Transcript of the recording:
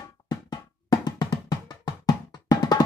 (no speech)